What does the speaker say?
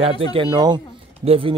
Fíjate que no. Definitivamente.